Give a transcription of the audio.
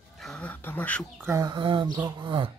Ah, tá machucado, olha lá.